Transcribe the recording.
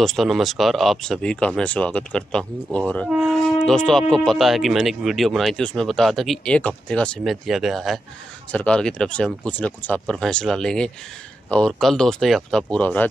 दोस्तों नमस्कार, आप सभी का मैं स्वागत करता हूं। और दोस्तों आपको पता है कि मैंने एक वीडियो बनाई थी, उसमें बताया था कि एक हफ्ते का समय दिया गया है सरकार की तरफ से, हम कुछ न कुछ आप पर फैसला लेंगे। और कल दोस्तों ये हफ्ता पूरा हो रहा है।